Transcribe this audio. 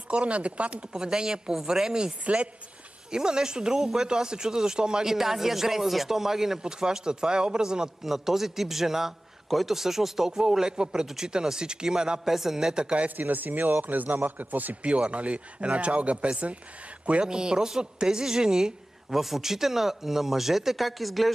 По-скоро неадекватното поведение по време и след. Има нещо друго, което аз се чуда защо Маги не подхваща. Това е образа на този тип жена, който всъщност толкова олеква пред очите на всички. Има една песен, не така евтина си мила, ох, не знам ах какво си пила, нали? Една чалга песен, която просто тези жени в очите на мъжете как изглеждат.